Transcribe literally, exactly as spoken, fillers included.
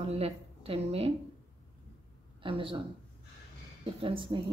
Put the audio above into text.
और left hand में Amazon. Difference नहीं।